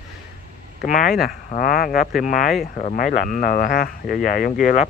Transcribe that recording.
Cái máy nè, đó, lắp thêm máy rồi máy lạnh rồi ha, dài dài trong kia lắp.